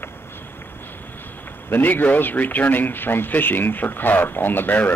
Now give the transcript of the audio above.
The Negroes returning from fishing for carp on the Bear